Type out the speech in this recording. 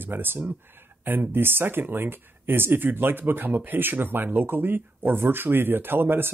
Medicine. And the second link is if you'd like to become a patient of mine locally or virtually via telemedicine.